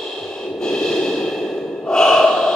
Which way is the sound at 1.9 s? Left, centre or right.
Centre.